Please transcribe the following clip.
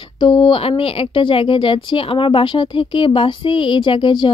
তো আমি একটা জায়গায় যাচ্ছি, আমার বাসা থেকে বাসে এই জায়গায়।